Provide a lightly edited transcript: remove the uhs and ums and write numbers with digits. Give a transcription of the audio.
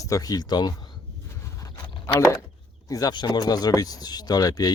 To Hilton, ale i zawsze można zrobić to lepiej.